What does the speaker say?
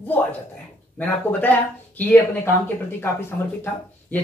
वो आ जाता है। मैंने आपको बताया कि ये अपने काम के प्रति काफी समर्पित था। ये।